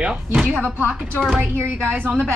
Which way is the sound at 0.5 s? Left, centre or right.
Right.